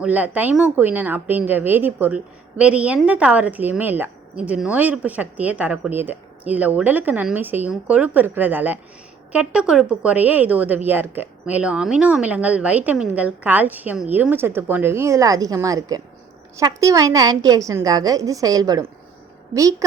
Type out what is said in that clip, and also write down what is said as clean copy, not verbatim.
உள்ள தைமோகுயினன் அப்படின்ற வேதிப்பொருள் வேறு எந்த தாவரத்துலேயுமே இல்லை. இது நோய் எதிர்ப்பு சக்தியை தரக்கூடியது. இதில் உடலுக்கு நன்மை செய்யும் கொழுப்பு இருக்கிறதால கெட்ட கொழுப்பு குறைய இது உதவியாக இருக்குது. மேலும் அமினோ அமிலங்கள், வைட்டமின்கள், கால்சியம், இரும்புச்சத்து போன்றவையும் இதில் அதிகமாக இருக்குது. சக்தி வாய்ந்த ஆன்டி ஆக்சிடென்ட்காக இது செயல்படும். வீக்கம்.